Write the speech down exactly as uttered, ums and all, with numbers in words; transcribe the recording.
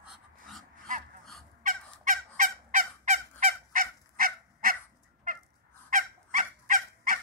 (no speech)